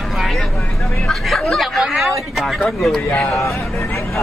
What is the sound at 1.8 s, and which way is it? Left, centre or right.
Music, centre.